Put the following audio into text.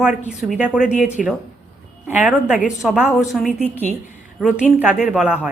কি সুবিধা করে দিয়েছিল? 11 দাগে সভা ও সমিতি কি? রতিন কাদের বলা হয়?